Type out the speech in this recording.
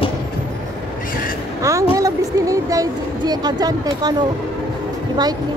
Ang Wheel of Destiny dahil dyan kay kano bike ni.